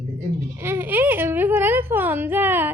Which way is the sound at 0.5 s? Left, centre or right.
Centre.